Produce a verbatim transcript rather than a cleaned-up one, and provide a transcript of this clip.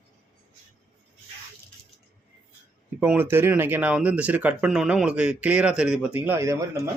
இப்போ உங்களுக்கு தெரியும் நினைக்கிறேன். நான் வந்து இந்த சைடு கட் பண்ணோன்னே உங்களுக்கு கிளியராக தெரியுது பார்த்தீங்களா? இதே மாதிரி நம்ம.